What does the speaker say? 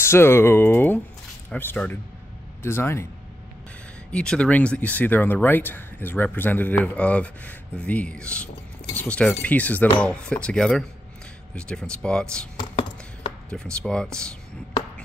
So I've started designing. Each of the rings that you see there on the right is representative of these. I'm supposed to have pieces that all fit together. There's different spots, different spots.